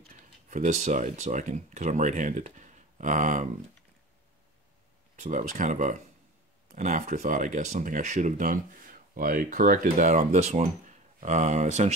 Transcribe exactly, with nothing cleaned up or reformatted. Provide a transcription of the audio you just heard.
for this side, so I can, because I'm right-handed. Um, so that was kind of a an afterthought, I guess, something I should have done. Well, I corrected that on this one. Uh, essentially,